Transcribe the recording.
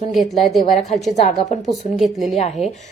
घेतलाय, देवाऱ्याखालची जागा पण पुसून घेतलेली आहे.